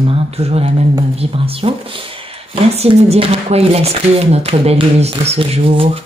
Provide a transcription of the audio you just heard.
Toujours la même vibration. Merci de nous dire à quoi il aspire, notre bel Ulysse de ce jour.